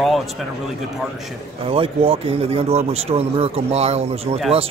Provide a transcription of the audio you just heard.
It's been a really good partnership. I like walking into the Under Armour store in the Miracle Mile, and there's Northwestern.